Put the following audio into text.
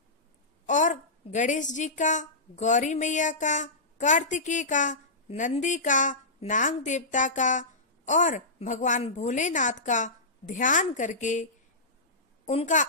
और गणेश जी का, गौरी मैया का, कार्तिकेय का, नंदी का, नाग देवता का और भगवान भोलेनाथ का ध्यान करके उनका